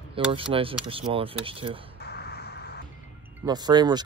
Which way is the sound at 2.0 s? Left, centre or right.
Left.